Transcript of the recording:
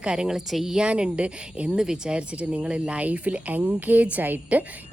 കാര്യങ്ങൾ ചെയ്യാനുണ്ട് എന്ന് വിചാരിച്ചിട്ട് നിങ്ങൾ ലൈഫിൽ എൻഗേജ് ആയിട്ട്.